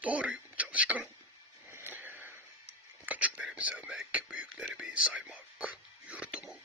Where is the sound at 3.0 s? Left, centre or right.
Centre.